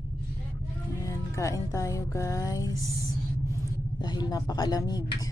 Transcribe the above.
Ayan, kain tayo guys. Dahil napakalamig.